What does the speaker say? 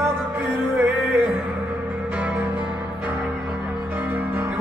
The bitter end.